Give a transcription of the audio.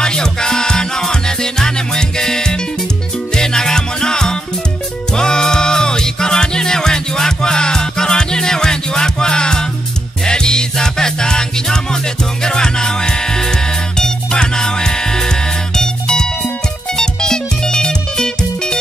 Ariũka no wone thĩna nĩ mũingĩ, thĩnaga mũno. Oh, ikorwo niĩ nĩ wendi wakwa, ikorwo niĩ nĩ wendi wakwa, Elizabeta nginya ũmũthĩ tũngĩrwa nawe, nawe.